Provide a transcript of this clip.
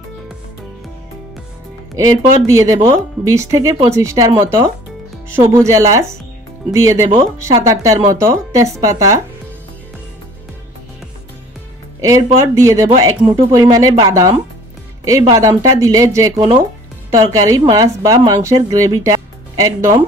এরপর দিয়ে দেব 20 থেকে 25টার মতো সবুজ এলাচ, দিয়ে দেব 7-8টার মতো তেজপাতা। এরপর দিয়ে দেব এক মুঠো পরিমাণে বাদাম। এই বাদামটা দিলে যে কোনো তরকারি, মাছ বা মাংসের গ্রেভিটা একদম